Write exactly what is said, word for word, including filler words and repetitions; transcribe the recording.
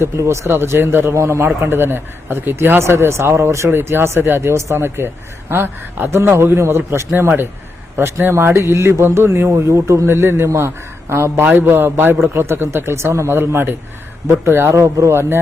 ತಿಪ್ಪಲಿಗೋಸ್ಕರ ಅದು ಜೈನ ಧರ್ಮವನ್ನು ಮಾಡ್ಕೊಂಡಿದ್ದಾನೆ. ಅದಕ್ಕೆ ಇತಿಹಾಸ ಇದೆ, ಸಾವಿರ ವರ್ಷಗಳ ಇತಿಹಾಸ ಇದೆ ಆ ದೇವಸ್ಥಾನಕ್ಕೆ. ಆ, ಅದನ್ನ ಹೋಗಿ ನೀವು ಮೊದಲು ಪ್ರಶ್ನೆ ಮಾಡಿ. ಪ್ರಶ್ನೆ ಮಾಡಿ ಇಲ್ಲಿ ಬಂದು ನೀವು ಯೂಟ್ಯೂಬ್ನಲ್ಲಿ ನಿಮ್ಮ ಆ, ಬಾಯಿ ಬ ಬಾಯಿ ಬಡ್ಕೊಳ್ತಕ್ಕಂಥ ಕೆಲಸವನ್ನು ಮೊದಲು ಮಾಡಿ. ಬಟ್ ಯಾರೋ ಒಬ್ಬರು ಅನ್ಯಾಯ.